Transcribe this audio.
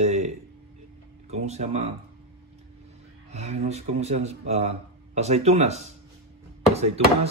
¿Cómo se llama? Ay, no sé cómo se llama. Aceitunas. Aceitunas.